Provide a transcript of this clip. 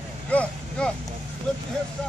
Good, good. Lift your hips up.